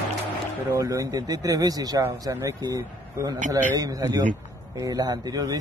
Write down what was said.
Pero lo intenté tres veces ya, o sea, no es que fue una sola vez y me salió. Las anteriores veces.